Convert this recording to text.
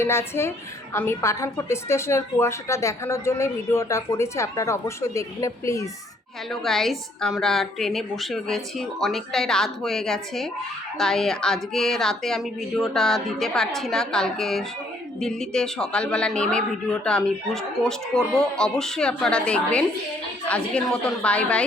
আছে। আমি পাঠানকোট স্টেশনের কুয়াশাটা দেখানোর জন্য ভিডিওটা করেছি, আপনারা অবশ্যই দেখবেন please. Hello guys, আমরা ট্রেনে বসে গেছি, অনেকটাই রাত হয়ে গেছে, তাই আজকে রাতে আমি ভিডিওটা দিতে পারছি না। কালকে দিল্লিতে সকালবেলা নেমে ভিডিওটা আমি পোস্ট করব, অবশ্যই আপনারা দেখবেন। আজকের মতন বাই বাই।